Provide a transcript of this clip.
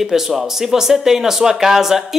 Pessoal, se você tem na sua casa